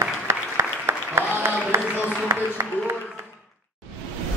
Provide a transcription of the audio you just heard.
Parabéns aos competidores.